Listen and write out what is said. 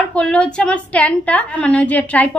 করলো হচ্ছে আমার স্ট্যান্ডটা, মানে ওই যে ট্রাইপড।